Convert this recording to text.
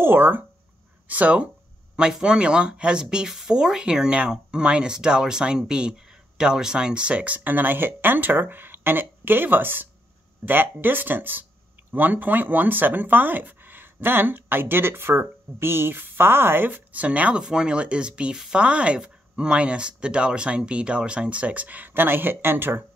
So my formula has B4 here now, minus dollar sign B, dollar sign 6. And then I hit enter, and it gave us that distance, 1.175. Then I did it for B5, so now the formula is B5 minus the dollar sign B, dollar sign 6. Then I hit enter.